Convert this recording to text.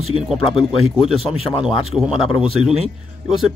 Conseguindo comprar pelo QR Code, é só me chamar no WhatsApp que eu vou mandar para vocês o link e você.